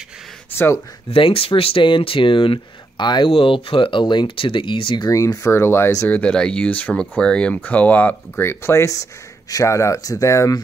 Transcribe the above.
So thanks for staying tuned. I will put a link to the EZGreen fertilizer that I use from Aquarium Co-op. Great place. Shout out to them.